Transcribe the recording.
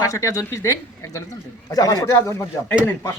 500 টাকা জন পিস দেন, একজন একজন দেন। আচ্ছা, 500 টাকা জন দিলাম। এই যে নিন 500।